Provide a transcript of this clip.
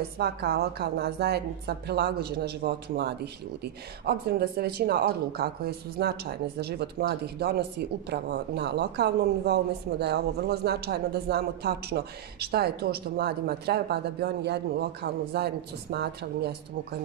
Svaka lokalna zajednica prilagođena životu mladih ljudi. Obzirom da se većina odluka koje su značajne za život mladih donosi upravo na lokalnom nivou, mislimo da je ovo vrlo značajno da znamo tačno šta je to što mladima treba da bi oni jednu lokalnu zajednicu smatrali mjestom u kojem